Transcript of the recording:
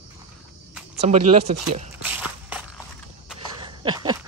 Somebody left it here.